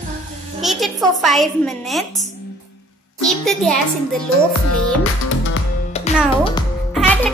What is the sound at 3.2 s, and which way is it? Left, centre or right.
Speech, centre.